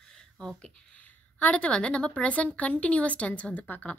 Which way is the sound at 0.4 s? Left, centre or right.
Centre.